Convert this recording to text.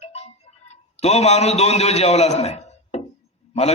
तो माणूस 2 दिवस जेवलाच नाही. मला.